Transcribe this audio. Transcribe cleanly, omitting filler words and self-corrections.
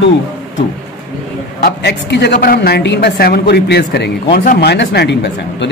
2 2। अब x की जगह पर हम 19/7 को रिप्लेस करेंगे, कौन सा, -19/7। तो।